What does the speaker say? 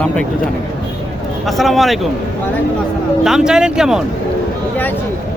দামটা একটু জানেন। আসসালামু আলাইকুম। দাম চাইলেন কেমন?